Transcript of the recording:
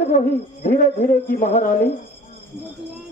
वही धीरे धीरे की महारानी।